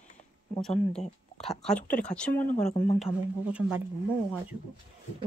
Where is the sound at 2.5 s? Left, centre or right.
Centre.